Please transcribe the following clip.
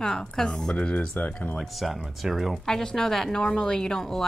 Oh, because But it is that kind of like satin material. I just know that normally you don't